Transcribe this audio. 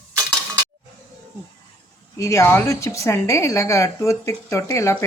ఇది ఆలు చిప్స్ అండి. ఇలాగ టూత్ పిక్ తోటి ఇలా.